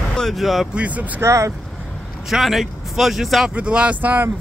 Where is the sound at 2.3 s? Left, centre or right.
Centre.